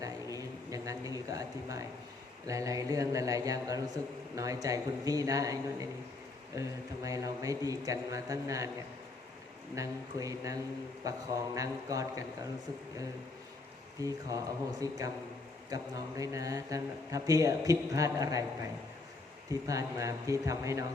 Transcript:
อย่างนี้อย่างนั้นอย่างนี้ก็อธิบาย หลาย ๆ เรื่องหลาย ๆ อย่างก็รู้สึกน้อยใจคุณพี่นะไอ้นู่นไอ้นี่ ทำไมเราไม่ดีกันมาตั้งนานเนี่ย นั่งคุยนั่งประคองนั่งกอดกันก็รู้สึก พี่ขออโหสิกรรมกับน้องด้วยนะถ้าพี่ผิดพลาดอะไรไป ที่ผ่านมาพี่ทำให้น้อง